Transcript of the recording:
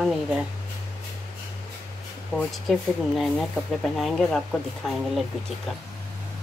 नहीं रहा। पहुँच के फिर नए नए कपड़े पहनाएंगे और आपको दिखाएंगे लड्डू जी का।